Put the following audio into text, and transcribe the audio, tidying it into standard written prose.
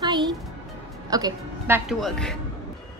Hi. Okay, back to work.